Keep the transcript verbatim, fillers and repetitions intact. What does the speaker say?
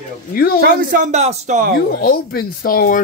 You don't Tell me something about Star You Wars. opened Star Wars.